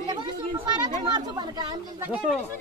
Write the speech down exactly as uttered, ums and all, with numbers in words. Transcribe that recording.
जस्तो।